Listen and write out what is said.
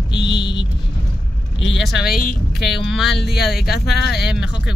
Y ya sabéis que un mal día de caza es mejor que